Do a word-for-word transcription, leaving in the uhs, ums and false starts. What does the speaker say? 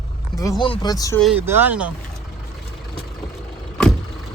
Двигун працює ідеально.